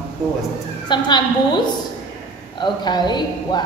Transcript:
Boost. Sometimes booze. Okay. Wow.